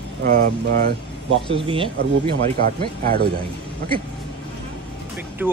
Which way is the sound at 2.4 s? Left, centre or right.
Right.